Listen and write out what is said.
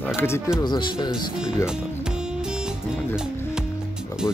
Так, а теперь возвращаюсь к ребятам. Володя.